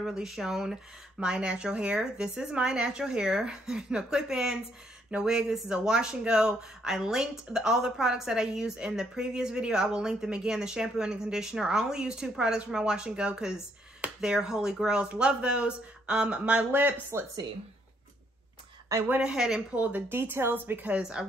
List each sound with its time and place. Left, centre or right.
0.0 s speech: centre
17.1 s speech: right
18.9 s a woman's voice: right
19.2 s speech: centre
19.7 s speech: right
20.1 s a woman's voice: right
20.9 s speech: centre